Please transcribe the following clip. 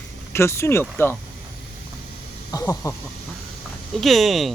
겨순이 없다. 이게.